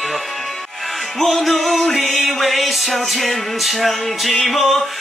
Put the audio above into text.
我努力微笑坚强，寂寞。